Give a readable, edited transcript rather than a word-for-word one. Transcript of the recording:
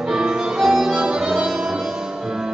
(no speech)